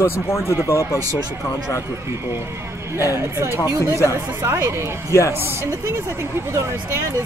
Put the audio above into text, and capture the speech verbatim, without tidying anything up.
So it's important to develop a social contract with people and, and Yeah, it's like you live in talk things out. the society. Yes. And the thing is, I think people don't understand is.